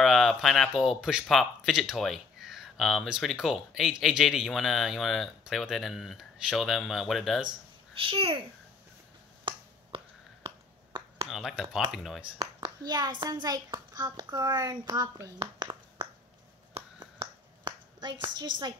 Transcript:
Pineapple Push Pop fidget toy. It's pretty cool. Hey JD, you wanna play with it and show them what it does? Sure. Oh, I like that popping noise. Yeah, it sounds like popcorn popping. Like it's just like.